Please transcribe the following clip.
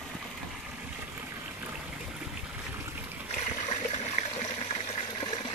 (no speech)